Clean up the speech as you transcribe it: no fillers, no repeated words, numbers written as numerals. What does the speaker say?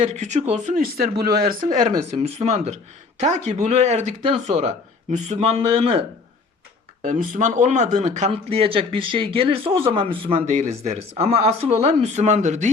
Küçük olsun ister buluğa ersin ermesin Müslümandır. Ta ki buluğa erdikten sonra Müslümanlığını, Müslüman olmadığını kanıtlayacak bir şey gelirse o zaman Müslüman değiliz deriz. Ama asıl olan Müslümandır.